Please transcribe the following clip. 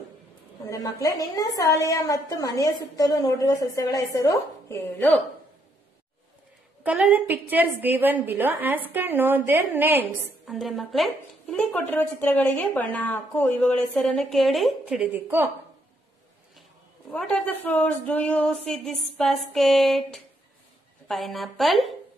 ಅಂದ್ರೆ ಮಕ್ಕಳೇ, ನಿನ್ನ ಶಾಲೆಯ ಮತ್ತು ಮನೆಯ ಸುತ್ತಲೂ ನೋಡಿರುವ ಸಸ್ಯಗಳ ಹೆಸರು ಹೇಳು. Colour the pictures given below, ask and know their names. ಅಂದ್ರೆ ಮಕ್ಕಳೇ, ಇಲ್ಲಿ ಕೊಟ್ಟಿರುವ ಚಿತ್ರಗಳಿಗೆ ಬಣ್ಣ ಹಾಕು, ಇವುಗಳ ಹೆಸರನ್ನು ಕೇಳಿ ತಿಳಿದಿಕೋ. What are the fruits do you see this basket? Pineapple.